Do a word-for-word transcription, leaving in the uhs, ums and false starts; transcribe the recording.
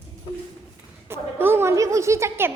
ดูเหมือนพี่บูชิจะเก็บ